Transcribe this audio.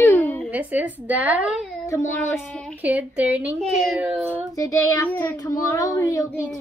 This is the tomorrow's kid turning 2. The day after tomorrow, he'll be